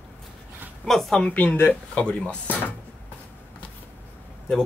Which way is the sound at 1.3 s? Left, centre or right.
Left.